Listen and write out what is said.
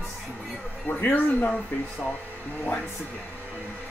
We're here in our face-off once again. And